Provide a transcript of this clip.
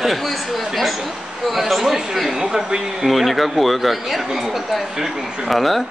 Смысл этой шутки? Ну, со мной Серегин, ну как бы. Ну, никакое, как. Она?